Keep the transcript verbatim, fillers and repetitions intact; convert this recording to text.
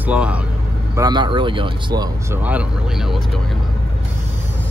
Slow how I go. But I'm not really going slow, so I don't really know what's going on.